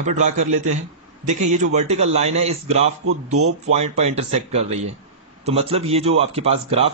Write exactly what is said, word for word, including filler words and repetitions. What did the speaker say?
पे ड्रा कर लेते हैं। देखें ये जो वर्टिकल लाइन है इस ग्राफ को दो पॉइंट पर इंटरसेक्ट कर रही है, तो मतलब ये जो आपके पास ग्राफ।